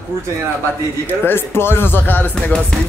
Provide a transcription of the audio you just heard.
Curto aí na bateria, quero Já explode na sua cara esse negócio aí.